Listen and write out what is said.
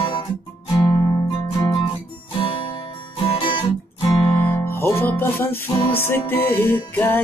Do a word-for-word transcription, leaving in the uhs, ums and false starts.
可否不分膚色的界。